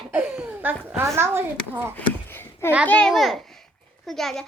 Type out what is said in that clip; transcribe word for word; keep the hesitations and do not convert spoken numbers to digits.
나 안 하고 싶어. 그 나도. 게임을 그게 아니야.